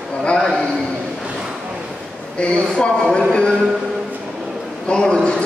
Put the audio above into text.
Voilà, et il faut avouer que, comme on le dit.